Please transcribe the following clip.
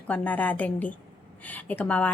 కొన్నారా అదండి. ఇక మా.